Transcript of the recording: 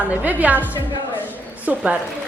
Wywiad. Super.